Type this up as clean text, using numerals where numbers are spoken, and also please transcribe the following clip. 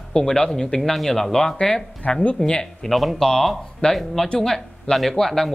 Cùng với đó thì những tính năng như là loa kép, kháng nước nhẹ thì nó vẫn có. Đấy, nói chung ấy là nếu các bạn đang